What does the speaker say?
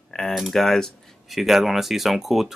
And guys, if you guys want to see some cool